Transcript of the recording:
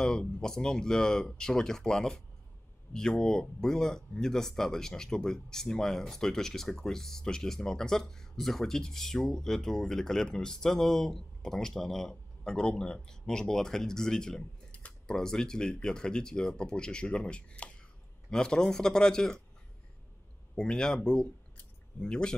В основном для широких планов. Его было недостаточно, чтобы, снимая с той точки, с какой точки я снимал концерт, захватить всю эту великолепную сцену, потому что она огромная. Нужно было отходить к зрителям. Про зрителей и отходить я попозже еще вернусь. На втором фотоаппарате у меня был не 80.